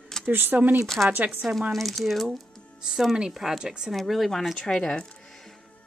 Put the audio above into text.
There's so many projects I want to do. So many projects, and I really want to try to